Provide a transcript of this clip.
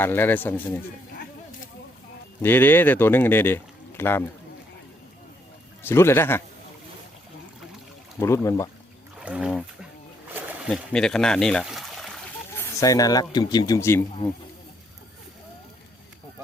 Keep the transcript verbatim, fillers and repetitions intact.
แล้วได้ซ้ำสนิท เด้เด้แต่ตัวหนึงเด้เด้ลามน่ะ สิรุดเลยนะฮะ บ่รุดมันบ่อ๋อ นี่มีแต่ขนาดนี้แหละ ใส่น่ารักจุ่มจิมจุ่มจิมอืม